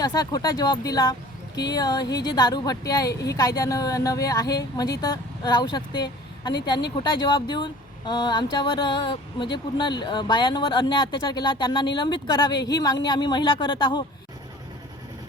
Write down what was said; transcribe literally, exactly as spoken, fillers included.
असा खोटा जबाब दिला की अ, ही जी दारू भट्टी आहे ही कायद्यानं नव्हे आहे, म्हणजे इथं राहू शकते. आणि त्यांनी खोटा जबाब देऊन अ, आमच्यावर अ, म्हणजे पूर्ण अ, बायांवर अन्याय अत्याचार केला. त्यांना निलंबित करावे ही मागणी आम्ही महिला करत आहोत.